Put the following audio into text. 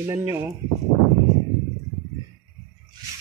Tingnan nyo, oh.